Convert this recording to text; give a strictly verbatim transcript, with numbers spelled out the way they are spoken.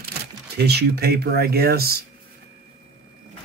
Tissue paper, I guess.